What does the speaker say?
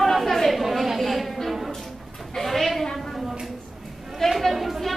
No se ve. A ver, ustedes están.